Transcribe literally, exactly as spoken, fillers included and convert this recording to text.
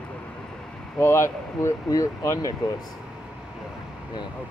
Well, I, we're, we're on Nicholas. Yeah. Yeah.